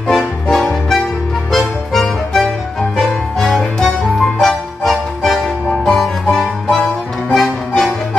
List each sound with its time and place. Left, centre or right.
0.1 s music: centre
5.9 s music: centre